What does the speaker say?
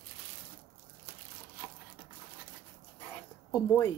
Oh, mooi.